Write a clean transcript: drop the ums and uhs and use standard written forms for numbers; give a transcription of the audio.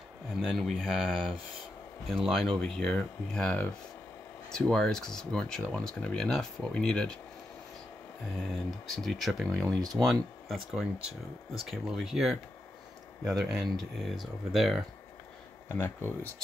And then we have in line over here, we have two wires because we weren't sure that one was going to be enough, what we needed. And we seem to be tripping, we only used one. That's going to this cable over here. The other end is over there, and that goes